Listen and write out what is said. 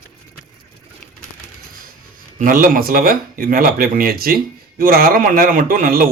நல்ல மசாலாவை இது மேலே அப்ளை பண்ணியாச்சு. இது ஒரு அரை மணி நேரம் மட்டும் நல்லா.